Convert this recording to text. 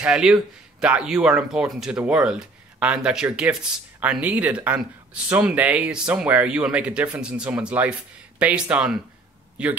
Tell you that you are important to the world and that your gifts are needed, and someday, somewhere, you will make a difference in someone's life based on your